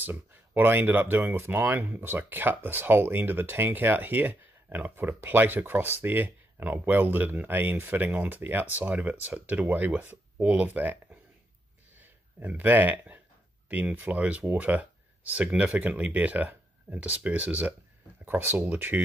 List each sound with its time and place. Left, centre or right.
0.0 s speech: right